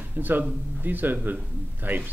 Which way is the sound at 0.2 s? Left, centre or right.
Right.